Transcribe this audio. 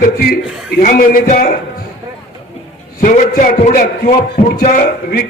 त्याची ह्या महिन्याच्या शेवटच्या आठवड्यात किंवा पुढच्या वीक.